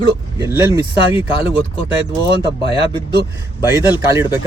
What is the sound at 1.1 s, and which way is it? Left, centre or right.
Speech, centre.